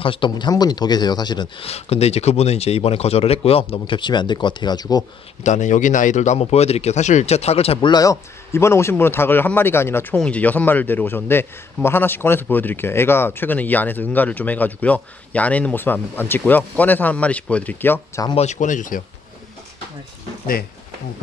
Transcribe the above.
하셨던 분이 한 분이 더 계세요, 사실은. 근데 이제 그분은 이제 이번에 거절을 했고요. 너무 겹치면 안 될 것 같아가지고 일단은 여기 있는 아이들도 한번 보여드릴게요. 사실 제가 닭을 잘 몰라요. 이번에 오신 분은 닭을 한 마리가 아니라 총 이제 6마리를 데려오셨는데 한번 하나씩 꺼내서 보여드릴게요. 애가 최근에 이 안에서 응가를 좀 해가지고요. 이 안에 있는 모습 안 찍고요. 꺼내서 한 마리씩 보여드릴게요. 자, 한 번씩 꺼내주세요. 네.